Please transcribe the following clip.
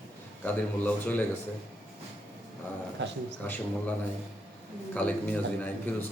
কাদের মোল্লাও চলে গেছে, কাশিম মোল্লা নাই, খালেক মিয়াজি নাই, ফিরোজ।